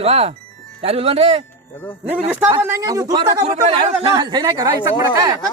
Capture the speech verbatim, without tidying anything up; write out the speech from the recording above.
ಇಲ್ವಾ? ಯಾರು ಇಲ್ವನ್ರಿ? ನಿಮ್ಗೆ ಇಷ್ಟ ಬಂದಂಗೆ ನೀವು ದುಡ್ಡು ತಗೊಂಡ್ಬಿಟ್ಟು ಮಾಡೋದಲ್ಲ. ಸೈನ್ ಹಾಕ್ಯಾರ ಇಸಕ್ ಮಾಡಕ?